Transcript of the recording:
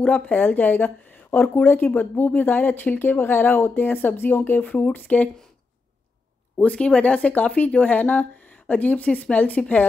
पूरा फैल जाएगा। और कूड़े की बदबू भी ज़ाहिर है, छिलके वगैरह होते हैं सब्जियों के, फ्रूट्स के, उसकी वजह से काफ़ी जो है ना अजीब सी स्मेल सी फैल।